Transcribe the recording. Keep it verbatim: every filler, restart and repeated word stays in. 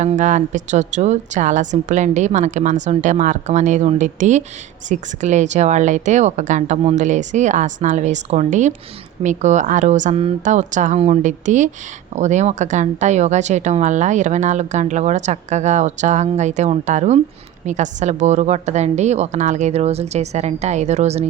అనిపించవచ్చు. చాలా సింపుల్ అండి. మనకి మనసు ఉంటే మార్గం అనేది ఉండిద్ది. సిక్స్కి లేచే వాళ్ళైతే ఒక గంట ముందు లేచి ఆసనాలు వేసుకోండి. మీకు ఆ రోజంతా ఉత్సాహంగా ఉండిద్ది. ఉదయం ఒక గంట యోగా చేయటం వల్ల ఇరవై నాలుగు గంటలు కూడా చక్కగా ఉత్సాహంగా అయితే ఉంటారు. మీకు అస్సలు బోరు కొట్టదండి. ఒక నాలుగైదు రోజులు చేశారంటే ఐదో రోజు.